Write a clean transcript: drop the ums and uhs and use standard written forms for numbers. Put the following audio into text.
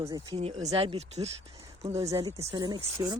Josephini özel bir tür. Bunu da özellikle söylemek istiyorum.